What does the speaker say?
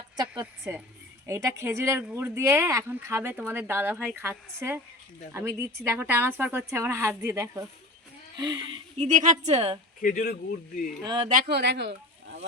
চকচক করছে। এইটা খেজুরের গুড় দিয়ে এখন খাবে তোমাদের দাদা ভাই খাচ্ছে, আমি দিচ্ছি, দেখো ট্রান্সফার করছে আমার হাত দিয়ে, দেখো কি দিয়ে খাচ্ছ? খেজুরের গুড় দিয়ে। ও, দেখো দেখো।